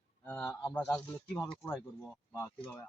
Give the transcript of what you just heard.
আমরা গাছগুলো কিভাবে ক্রয় করব বা কিভাবে।